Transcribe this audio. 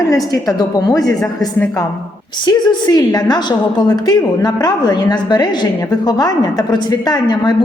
Та допомозі захисникам. Всі зусилля нашого колективу направлені на збереження, виховання та процвітання майбутнього.